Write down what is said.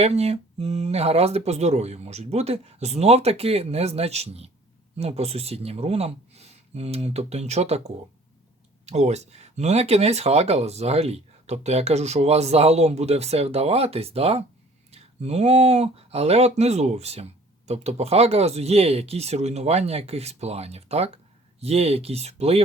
Певні негаразди по здоров'ю можуть бути, знов таки незначні. Ну, по сусіднім рунам. Тобто нічого такого. Ось. Ну і на кінець Хагалас взагалі. Тобто я кажу, що у вас загалом буде все вдаватись, да? Ну, але от не зовсім. Тобто по Хагаласу є якісь руйнування якихось планів, так? Є якийсь вплив.